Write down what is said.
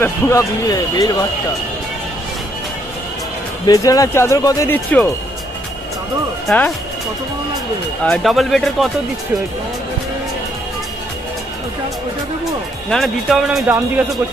পুরো ভিড়, ভিড় ভাট্টা। বিছানার চাদর কত দিচ্ছ? চাদর? হ্যাঁ, কত বড় লাগবে? ডাবল বেডের কত দিচ্ছ? ওইটা দেবো? না না, দিতে হবে না, আমি দাম জিজ্ঞাসা করছি।